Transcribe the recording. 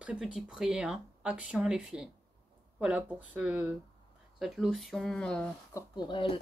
Très petit prix, hein. Action les filles. Voilà pour cette lotion corporelle.